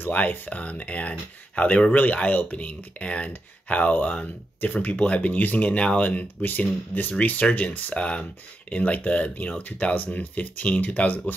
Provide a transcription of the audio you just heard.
Life, and how they were really eye-opening, and how different people have been using it now, and we're seeing this resurgence in like the 2015, 2000,